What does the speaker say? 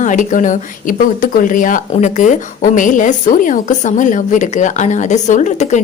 அடிக்கணும், இப்போ ஒத்துக்கொள்றியா? உனக்கு உன் மேல சூர்யாவுக்கு சம லவ் இருக்கு, ஆனா அதை சொல்றதுக்கு